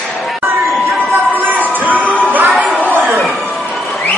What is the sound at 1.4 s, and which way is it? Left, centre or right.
Music, right.